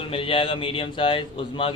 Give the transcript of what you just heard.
मिल जाएगा medium size. उज़्मा।